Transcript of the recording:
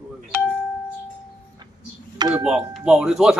โอ้ย บอกในโทร